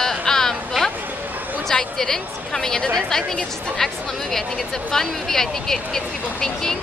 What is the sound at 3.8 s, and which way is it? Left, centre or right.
Speech, centre.